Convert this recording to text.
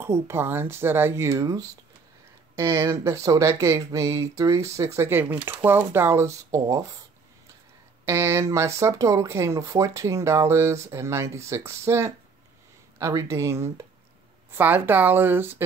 Coupons that I used. And so that gave me 3, 6, that gave me $12 off. And my subtotal came to $14.96. I redeemed $5.